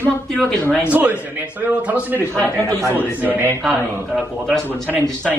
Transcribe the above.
まってるわけじゃないので。そうですよね。それを楽しめる人みたいな感じですよね。はい。だからこう新しいことにチャレンジしたい。